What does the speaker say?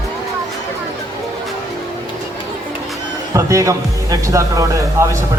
പ്രത്യേകം രക്ഷിതാക്കളോട് ആവശ്യപ്പെടുന്നു.